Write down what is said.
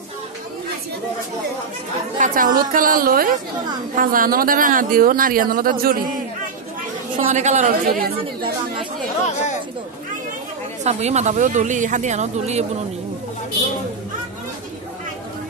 Kacha holud color loi, hajan olode ranga diyo, nariyan olode jori. Sonali color-or jori. Saboyo madaboyo dol oye, hadiyano dol oye bunoni.